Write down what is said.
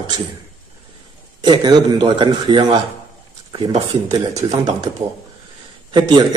Thin. Ek nena damdawi kan hriang a, Cremaffin te leh thil dang dang te pawh. Hetiang.